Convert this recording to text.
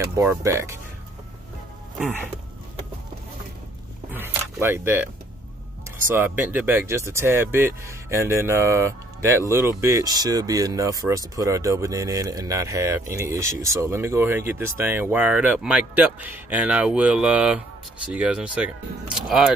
Bar back like that. So I bent it back just a tad bit, and then that little bit should be enough for us to put our double din in and not have any issues. So let me go ahead and get this thing wired up, mic'd up, and I will see you guys in a second. All right,